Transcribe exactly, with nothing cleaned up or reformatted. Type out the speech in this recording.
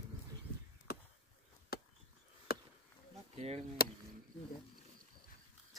पेड़ में।